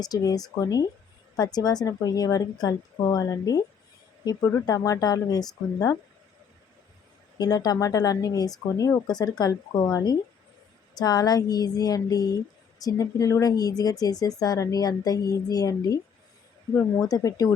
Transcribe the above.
వేసుకొని పచ్చివాసన పోయే వరకు కలుపుకోవాలండి. ఇప్పుడు టమాటాలు వేసుకుందాం. ఇలా టమాటాలు అన్నీ వేసుకొని ఒక్కసారి కలుపుకోవాలి. చాలా ఈజీ అండి, చిన్నపిల్లలు కూడా ఈజీగా చేసేస్తారండి, అంత ఈజీ అండి. ఇప్పుడు మూత పెట్టి.